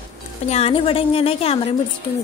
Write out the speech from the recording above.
അപ്പം ഞാനിവിടെ ഇങ്ങനെ ക്യാമറയും പിടിച്ചിട്ട്.